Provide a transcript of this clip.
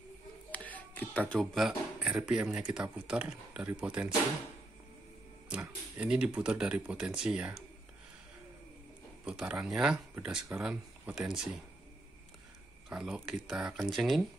Kita coba RPM-nya kita putar dari potensi. Nah, ini diputar dari potensi ya. Putarannya berdasarkan potensi. Kalau kita kencengin,